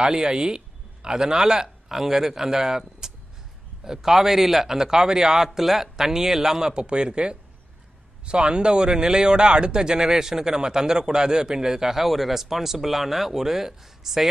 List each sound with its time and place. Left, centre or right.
0.0 s a man's voice: centre
3.0 s a sound: centre
3.8 s a man's voice: centre
6.7 s a man's voice: right